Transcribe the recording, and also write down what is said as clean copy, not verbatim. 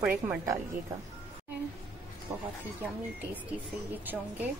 एक मत डालिएगा। बहुत ही यम्मी टेस्टी से ये चोंगे।